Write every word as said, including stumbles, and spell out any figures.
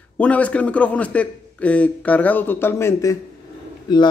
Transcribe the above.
Una vez que el micrófono esté eh, cargado totalmente, la